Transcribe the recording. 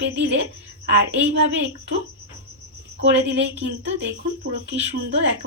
দিলে আর এইভাবে একটু করে দিলেই কিন্তু দেখুন পুরো কি সুন্দর।